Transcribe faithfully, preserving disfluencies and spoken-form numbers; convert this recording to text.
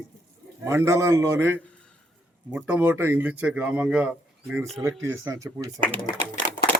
మండలంలోనే మొట్టమొదట ఇండ్లు ఇచ్చే గ్రామంగా నేను సెలెక్ట్ చేసిన అని చెప్పి ఈ సందర్భంగా.